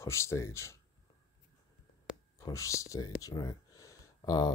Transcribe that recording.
Push stage. Push stage, right.